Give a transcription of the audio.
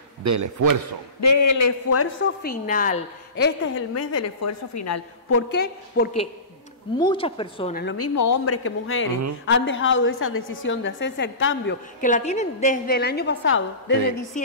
Del esfuerzo. Del esfuerzo final. Este es el mes del esfuerzo final. ¿Por qué? Porque muchas personas, lo mismo hombres que mujeres, han dejado esa decisión de hacerse el cambio, que la tienen desde el año pasado, desde diciembre.